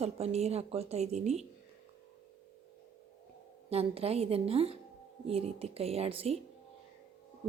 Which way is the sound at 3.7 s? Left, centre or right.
Right.